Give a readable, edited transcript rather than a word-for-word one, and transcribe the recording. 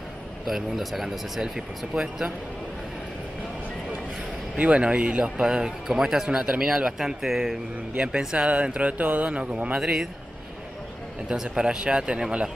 Todo el mundo sacándose selfies, por supuesto. Y bueno, como esta es una terminal bastante bien pensada dentro de todo, no como Madrid, entonces para allá tenemos las